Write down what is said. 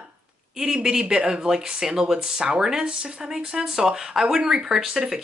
Itty bitty bit of like sandalwood sourness, if that makes sense. So I wouldn't repurchase it if it